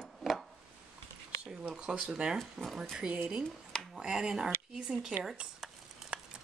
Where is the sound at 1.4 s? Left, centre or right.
Centre.